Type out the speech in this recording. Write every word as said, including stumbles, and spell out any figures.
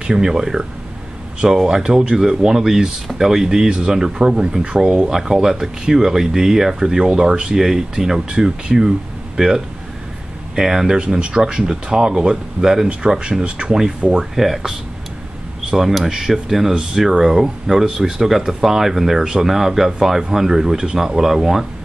Accumulator. So I told you that one of these L E Ds is under program control. I call that the Q L E D after the old R C A eighteen oh two Q bit. And there's an instruction to toggle it. That instruction is twenty-four hex. So I'm gonna shift in a zero. Notice we still got the five in there, so now I've got five hundred, which is not what I want.